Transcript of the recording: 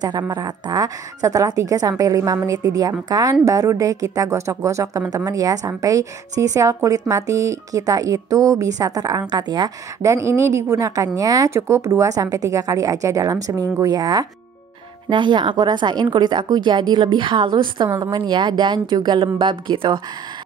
Secara merata. Setelah 3-5 menit didiamkan, baru deh kita gosok-gosok teman-teman ya, sampai si sel kulit mati kita itu bisa terangkat ya. Dan ini digunakannya cukup 2-3 kali aja dalam seminggu ya. Nah, yang aku rasain kulit aku jadi lebih halus teman-teman ya, dan juga lembab gitu.